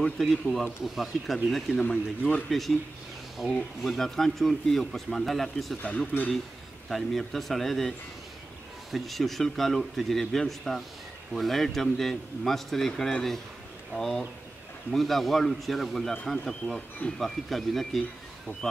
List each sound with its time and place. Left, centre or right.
0.2 s a man's voice: centre
1.8 s a man's voice: centre
3.8 s a man's voice: centre
6.2 s a man's voice: left
6.9 s a man's voice: centre
8.9 s a man's voice: centre